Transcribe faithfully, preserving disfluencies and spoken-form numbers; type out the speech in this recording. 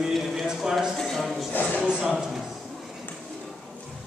Advanced Choir, starting with Festival Sanctus.